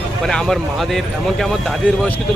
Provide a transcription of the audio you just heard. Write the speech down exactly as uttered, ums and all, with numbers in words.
মানে আমার মাদের, এমনকি আমার দাদির বয়স কিন্তু।